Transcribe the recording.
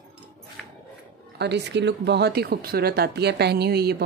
और इसकी लुक बहुत ही खूबसूरत आती है पहनी हुई ये।